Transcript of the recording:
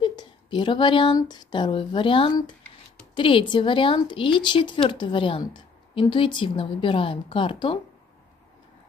Первый вариант, второй вариант, третий вариант и четвертый вариант. Интуитивно выбираем карту.